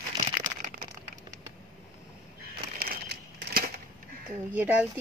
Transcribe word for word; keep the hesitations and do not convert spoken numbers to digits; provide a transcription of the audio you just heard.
तो ये डालती।